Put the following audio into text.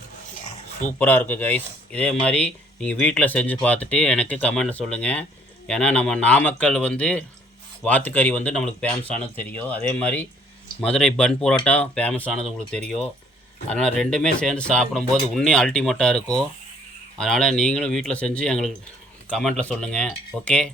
சூப்பராக இருக்குது கைஸ். இதே மாதிரி நீங்கள் வீட்டில் செஞ்சு பார்த்துட்டு எனக்கு கமெண்ட்டில் சொல்லுங்கள். ஏன்னா நம்ம நாமக்கல் வந்து வாத்துக்கறி வந்து நம்மளுக்கு ஃபேமஸ் ஆனது தெரியும். அதே மாதிரி மதுரை பன் பரோட்டா ஃபேமஸ் ஆனது உங்களுக்கு தெரியும். அதனால் ரெண்டுமே சேர்ந்து சாப்பிடும்போது இன்னும் அல்டிமேட்டாக இருக்கும். அதனால் நீங்களும் வீட்டில் செஞ்சு எங்களுக்கு கமெண்ட்டில் சொல்லுங்கள். ஓகே.